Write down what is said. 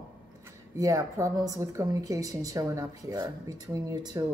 Yeah, problems with communication showing up here between you two.